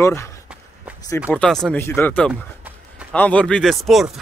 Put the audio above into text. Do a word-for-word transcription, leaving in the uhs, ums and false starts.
Este important să ne hidratăm. Am vorbit de sport.